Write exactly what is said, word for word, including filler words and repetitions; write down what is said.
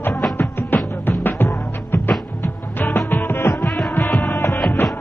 Tears of the cloud.